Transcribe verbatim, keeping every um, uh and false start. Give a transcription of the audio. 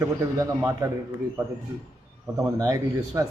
రెచ్చగొట్టే విధంగా మాట్లాడేటువంటి పద్ధతి కొంతమంది నాయకులు చేస్తున్నారు.